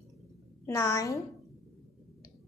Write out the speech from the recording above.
9.